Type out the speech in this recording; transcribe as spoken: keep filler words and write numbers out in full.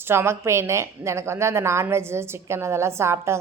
Stomach pain எனக்கு வந்து அந்த non veg chicken அதெல்லாம் சாப்பிட்டா.